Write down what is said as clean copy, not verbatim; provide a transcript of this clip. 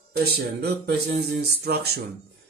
Patient's instruction.